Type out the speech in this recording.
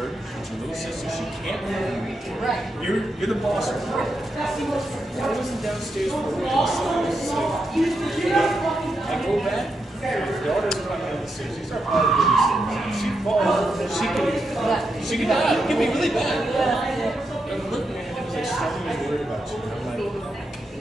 It's your little sister. She can't move you. Right. You're the boss of her. I wasn't downstairs for a week. So I was like, I go back. My daughter's climbing up the stairs. She starts falling down the stairs. If she falls, she could die. It could be really bad. And I'm looking at it, I was like, Stormy is worried about you. And I'm like,